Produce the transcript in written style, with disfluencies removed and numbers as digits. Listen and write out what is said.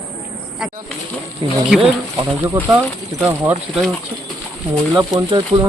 তৃণমূলের অরাজকতা যেটা হওয়ার সেটাই হচ্ছে। মহিলা পঞ্চায়েত প্রধান।